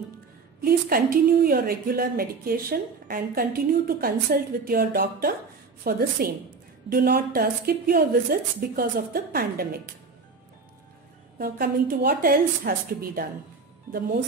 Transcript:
Please continue your regular medication and continue to consult with your doctor for the same. Do not skip your visits because of the pandemic. Now coming to what else has to be done. The most